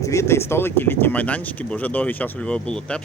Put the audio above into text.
Квіти і столики, літні майданчики, бо вже довгий час у Львові було тепло.